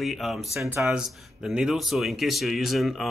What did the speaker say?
Centers the needle. So in case you're using